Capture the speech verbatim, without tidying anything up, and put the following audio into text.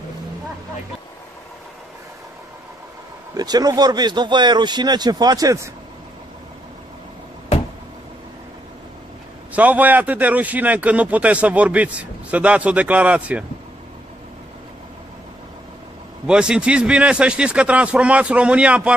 De ce nu vorbiți? Nu vă e rușine ce faceți? Sau vă e atât de rușine încât nu puteți să vorbiți, să dați o declarație? Vă simțiți bine să știți că transformați România în